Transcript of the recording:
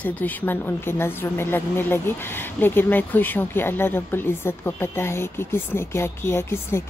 से दुश्मन उनके नज़रों में लगने लगे। लेकिन मैं खुश हूँ कि अल्लाह रब्बुल इज़्ज़त को पता है कि किसने क्या किया, किसने।